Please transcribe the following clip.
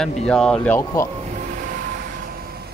比较辽阔。